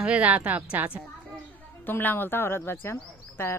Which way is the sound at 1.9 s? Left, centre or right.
Left.